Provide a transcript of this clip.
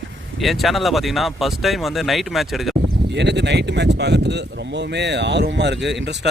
என் சேனலில் பார்த்தீங்கன்னா first time வந்து நைட் மேட்ச் எடுக்கிறேன். எனக்கு நைட் மேட்ச் பார்க்கறதுக்கு ரொம்பவுமே ஆர்வமாக இருக்குது, இன்ட்ரெஸ்ட்டாக.